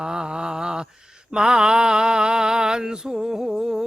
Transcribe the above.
만수.